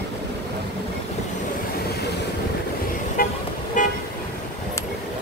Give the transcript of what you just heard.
(no speech)